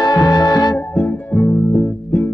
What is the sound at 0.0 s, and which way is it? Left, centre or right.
Music, left.